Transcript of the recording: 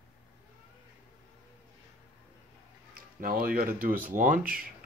Now all you gotta do is launch.